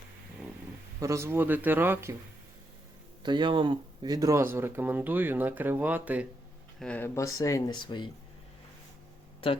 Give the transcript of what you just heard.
Розводити раків, то я вам відразу рекомендую накривати басейни свої. Так.